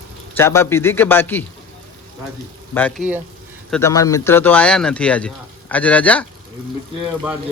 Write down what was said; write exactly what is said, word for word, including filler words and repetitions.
ચા બા પીધી કે બાકી? બાકી. બાકી હે? તો તમારા મિત્ર તો આયા નથી આજે. આજે રજા? મિત્ર બહાર.